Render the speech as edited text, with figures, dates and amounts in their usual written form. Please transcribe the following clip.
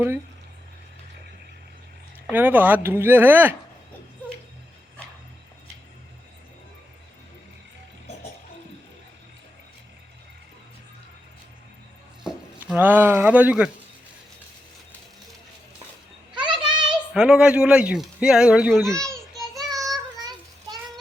એને તો હાથ ધ્રુજે છે. હા, આ બાજુ કર. હેલો ગાઈસ, ઓલાઈ ગયું. એ આવ્યું, હળજુ હળજુ.